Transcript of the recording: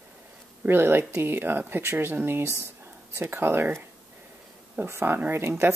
Really like the pictures in these to color. Oh, font writing.